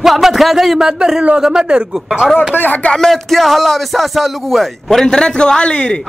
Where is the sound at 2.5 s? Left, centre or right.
Left.